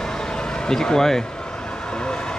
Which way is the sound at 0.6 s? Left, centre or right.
Centre.